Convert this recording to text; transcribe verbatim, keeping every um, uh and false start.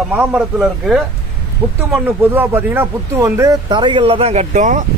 மாமரத்தில் இருக்கு. புத்து மண்ணு பொதுவாக பார்த்தீங்கன்னா புத்து வந்து தரைகளில் தான் கட்டும்.